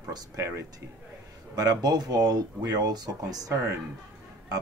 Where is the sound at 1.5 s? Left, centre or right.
Right.